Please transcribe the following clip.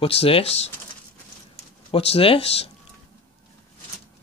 What's this? What's this?